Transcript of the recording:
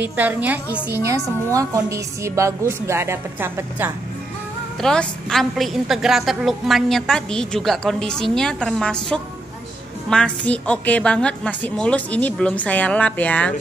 Tweeternya isinya semua kondisi bagus, nggak ada pecah-pecah. Terus ampli integrated Luckmannya tadi juga kondisinya termasuk masih oke banget, masih mulus. Ini belum saya lap ya.